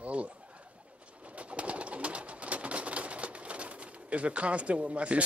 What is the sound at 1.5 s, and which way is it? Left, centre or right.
Bird, right.